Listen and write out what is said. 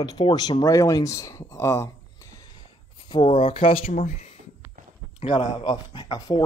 I forged some railings for a customer. Got a 4